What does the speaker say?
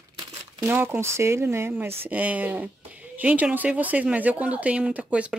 Não aconselho, né? Mas é... Gente, eu não sei vocês, mas eu quando tenho muita coisa pra